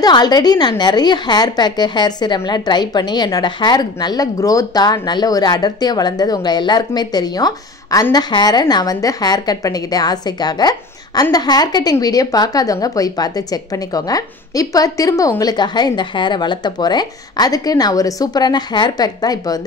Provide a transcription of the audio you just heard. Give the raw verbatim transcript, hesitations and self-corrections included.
Already நான் நிறைய hair bag, hair சீரம்லாம் try பண்ணி என்னோடய ஹேர் நல்ல க்ரோத்தாக நல்ல ஒரு அடர்த்தியாக வளர்ந்தது உங்கள் எல்லாருக்குமே தெரியும். அந்த ஹேரை நான் வந்து ஹேர் கட் பண்ணிக்கிட்டேன் ஆசைக்காக. அந்த hair cutting video பார்க்காதவங்க போய் பார்த்து செக் பண்ணிக்கோங்க. இப்போ திரும்ப உங்களுக்காக இந்த ஹேரை வளர்த்த போகிறேன். அதுக்கு நான் ஒரு சூப்பரான ஹேர் பேக் தான் இப்போ வந்து.